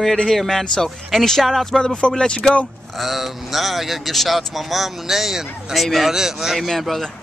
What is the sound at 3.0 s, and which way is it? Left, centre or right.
Speech, centre.